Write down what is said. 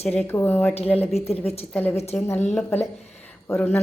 ശരിക്ക് വാട്ടിലെಲ್ಲ ബീത്തിൽ വെച്ച് തല വെച്ച് നല്ല പോലെ ഒരു.